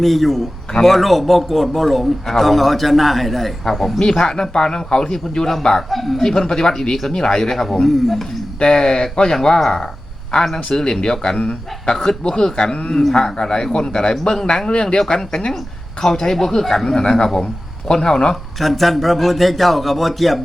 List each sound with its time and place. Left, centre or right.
0.0 s a man's voice: centre
4.2 s a man's voice: centre
5.9 s a man's voice: centre
6.4 s a man's voice: centre
8.5 s a man's voice: left
13.0 s a man's voice: centre
13.2 s a man's voice: centre
14.7 s speech: left
15.1 s a man's voice: left
18.6 s a man's voice: centre